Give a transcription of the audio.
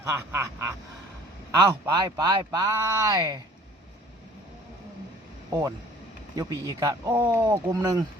เอาไปไปไป โอน อยู่ปีอีกอะโอ้กลุ่มหนึ่ง